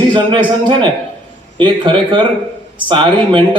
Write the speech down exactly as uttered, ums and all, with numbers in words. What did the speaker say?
Generation છે ને, એ ખરેખર સારી મેન્ટલ.